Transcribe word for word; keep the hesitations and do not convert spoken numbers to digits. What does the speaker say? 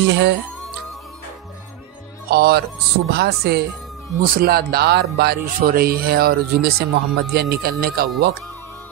है और सुबह से मूसलाधार बारिश हो रही है और जुलूस मोहम्मदिया निकलने का वक्त।